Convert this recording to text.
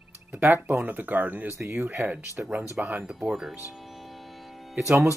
The backbone of the garden is the yew hedge that runs behind the borders. It's almost